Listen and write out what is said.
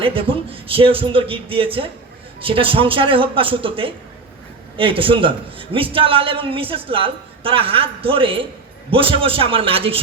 দেখুন সেও সুন্দর গিট দিয়েছে, সেটা সংসারে হোক বা সুতোতে। এই তো সুন্দর। মিস্টার লাল এবং মিসেস লাল তারা হাত ধরে বসে বসে আমার ম্যাজিক।